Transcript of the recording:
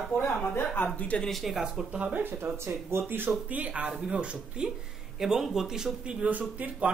তারপরে আমাদের আর দুইটা জিনিস নিয়ে কাজ করতে হবে, সেটা হচ্ছে গতিশক্তি আর বিভব শক্তি, এবং গতিশক্তি বিভব শক্তির।